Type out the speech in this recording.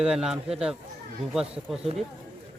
জায়গায় নামছে এটা দুপাশে কচুরি।